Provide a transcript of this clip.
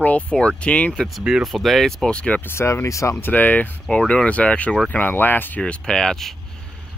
April 14th, it's a beautiful day. It's supposed to get up to 70 something today. What we're doing is actually working on last year's patch.